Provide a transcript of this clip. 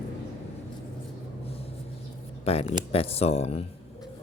8 มิตร82